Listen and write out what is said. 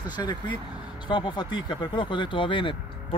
Questa serie qui si fa un po' fatica, per quello che ho detto va bene.